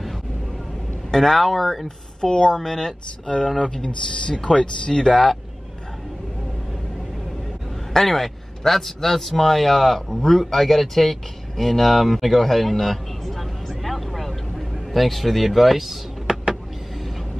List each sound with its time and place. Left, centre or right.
1.1 s speech: centre
2.2 s speech: centre
7.9 s a man's voice: centre
16.3 s vehicle: centre